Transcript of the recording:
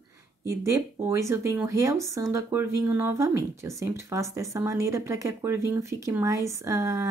E depois eu venho realçando a cor vinho novamente. Eu sempre faço dessa maneira para que a cor vinho fique mais